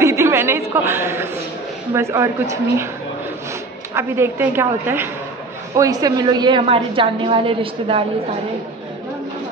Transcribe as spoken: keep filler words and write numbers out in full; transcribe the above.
दी थी मैंने इसको, बस और कुछ नहीं। अभी देखते हैं क्या होता है। ओ इससे मिलो, ये हमारे जानने वाले रिश्तेदार ये सारे।